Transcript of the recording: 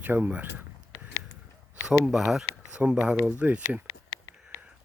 Diken var. Sonbahar olduğu için.